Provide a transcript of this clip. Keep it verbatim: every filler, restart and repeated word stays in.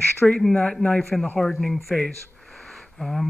Straighten that knife in the hardening phase. Um,